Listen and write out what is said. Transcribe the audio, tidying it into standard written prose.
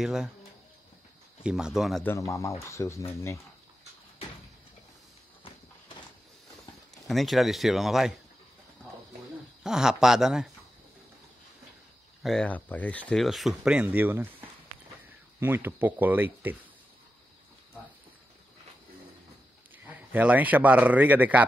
Estrela e Madonna dando mamar aos seus neném. Mas nem tirar de estrela, não vai? Uma rapada, né? É, rapaz, a estrela surpreendeu, né? Muito pouco leite. Ela enche a barriga de capim.